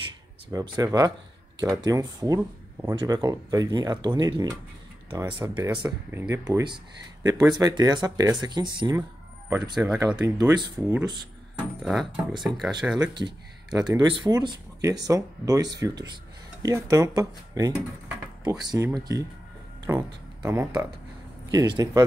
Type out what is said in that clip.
Você vai observar que ela tem um furo onde vai vir a torneirinha. Então essa peça vem depois. Depois vai ter essa peça aqui em cima. Pode observar que ela tem dois furos, tá? E você encaixa ela aqui. Ela tem dois furos porque são dois filtros. E a tampa vem por cima aqui. Pronto, tá montado. O que a gente tem que fazer?